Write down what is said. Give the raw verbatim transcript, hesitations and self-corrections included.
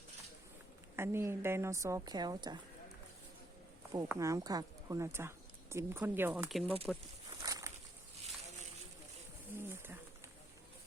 อันนี้ไดโนเสาร์แคลจ้ะ ปลูกงามค่ะคุณนะจ้ะกินคนเดียวเอากินบ่เบิด นี่จ้ะ